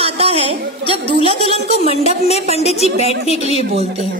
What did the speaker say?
आता है जब दूल्हा दुल्हन को मंडप में पंडित जी बैठने के लिए बोलते हैं।